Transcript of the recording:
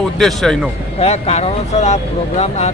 ઉદ્દેશ છે એનો. કયા કારણોસર આ પ્રોગ્રામ આ?